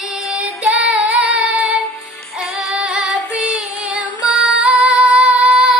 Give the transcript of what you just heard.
There every